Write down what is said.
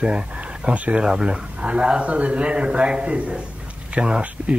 Considerable. And also the related practices. Y